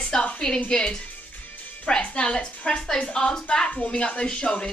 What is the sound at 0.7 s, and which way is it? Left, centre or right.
A woman's voice, centre.